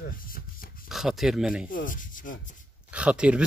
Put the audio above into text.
Xaṭir manaya. Xaṭir.